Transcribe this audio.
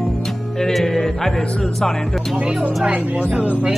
台北市少年队，我是。